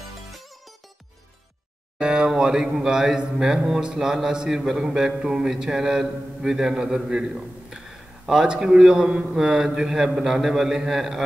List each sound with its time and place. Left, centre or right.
2.0 s a man's voice: centre
8.5 s a man's voice: centre